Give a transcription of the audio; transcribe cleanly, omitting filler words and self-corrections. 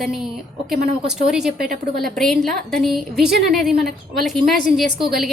దాన్ని ఓకే, మనం ఒక స్టోరీ చెప్పేటప్పుడు వాళ్ళ బ్రెయిన్లో దాని విజన్ అనేది మనకు వాళ్ళకి ఇమాజిన్ చేసుకోగలిగే.